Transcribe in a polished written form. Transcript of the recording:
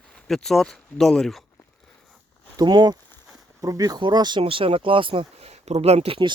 500 доларів. Тому пробіг хороший, машина класна, проблем технічних.